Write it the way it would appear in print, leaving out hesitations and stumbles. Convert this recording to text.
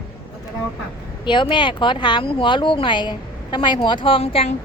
เราจะเราตัด เดี๋ยวแม่ขอถามหัวลูกหน่อยทำไมหัวทองจัง